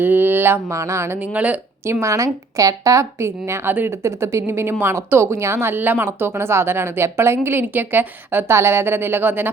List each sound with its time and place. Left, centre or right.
0.0 s a sound: right
0.7 s a woman's voice: right
1.3 s speech: right
1.9 s a woman's voice: right
3.7 s speech: right
4.0 s a woman's voice: right